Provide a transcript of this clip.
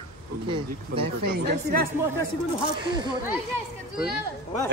O quê? Defende. Se tivesse morto, é o segundo round com os outros aí. Jéssica, tu ela.